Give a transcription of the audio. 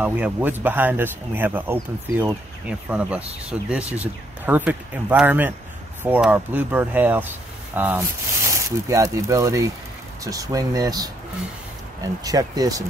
We have woods behind us and we have an open field in front of us. So this is a perfect environment for our Bluebird house. We've got the ability to swing this and check this and